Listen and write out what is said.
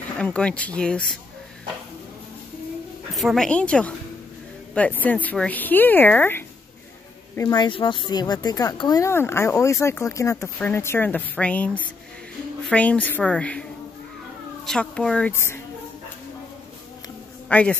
I'm going to use for my angel. But since we're here, we might as well see what they got going on. I always like looking at the furniture and the frames. Frames for chalkboards. I just